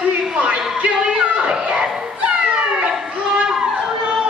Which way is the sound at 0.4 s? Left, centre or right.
Right.